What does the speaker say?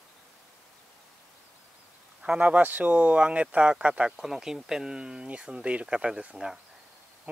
花場所を挙げた方、この近辺に住んでいる方ですが、